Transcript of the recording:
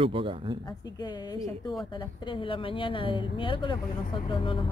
Grupo acá, ¿eh? Así que ella estuvo hasta las 3 de la mañana del miércoles porque nosotros no nos